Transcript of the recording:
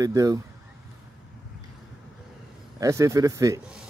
It do. That's it for the fit.